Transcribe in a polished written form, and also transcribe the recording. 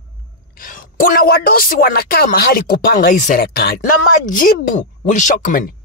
Kuna wadosi wanakaa mahali kupanga hii serikali na majibu will shock many.